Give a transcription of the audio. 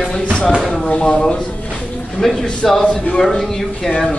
Simon and Romanos, commit yourselves to do everything you can.